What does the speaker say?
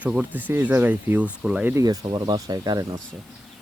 করতেছি এই জায়গায় ফিউজ খোলা, এদিকে সবার বাসায় কারেন্ট আছে।